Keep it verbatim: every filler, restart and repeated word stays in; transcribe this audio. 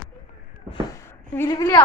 Vili vili.